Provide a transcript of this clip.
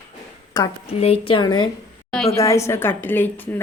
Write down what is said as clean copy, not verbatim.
Cutlet ആണ്. അപ്പോൾ guys, cutlet.